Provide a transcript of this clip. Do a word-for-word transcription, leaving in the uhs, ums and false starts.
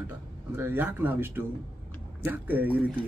ಅಂದರೆ ಯಾಕೆ ನಾವಿಷ್ಟು, ಯಾಕೆ ಈ ರೀತಿ?